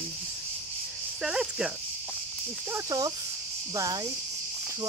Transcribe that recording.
So let's go. We start off by